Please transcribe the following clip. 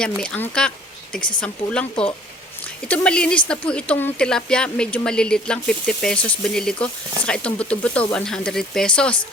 Ayan, may angkak, tigsa 10 lang po. Ito malinis na po itong tilapia, medyo malilit lang, 50 pesos binili ko. Saka itong buto-buto, 100 pesos.